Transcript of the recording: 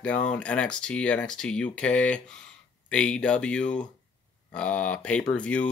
SmackDown, NXT, NXT UK, AEW, pay-per-view.